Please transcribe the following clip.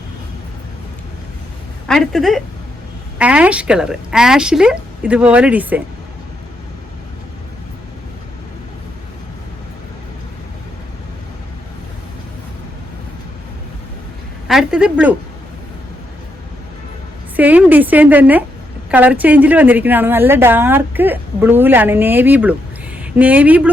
അടുത്തത് ash colour, ആഷില് ഇതുപോലെ design. അടുത്തത് blue, same design തന്നെ കളർ ചേഞ്ചിൽ വന്നിരിക്കുന്നതാണ്. നല്ല ഡാർക്ക് ബ്ലൂവിലാണ്, നേവി ബ്ലൂ.